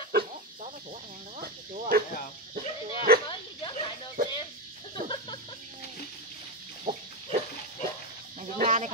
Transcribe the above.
Chó nó sủa ăn đó, thấy chưa? Thấy không? Mới vớt lại được nè. Mày dựng ra đây.